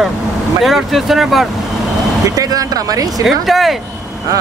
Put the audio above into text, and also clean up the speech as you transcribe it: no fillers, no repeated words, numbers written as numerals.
Trailer చూస్తేనే బాగుంది. Hit అవుతుంది అంటారా మరి? హిట్.